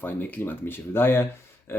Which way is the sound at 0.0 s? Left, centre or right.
Left.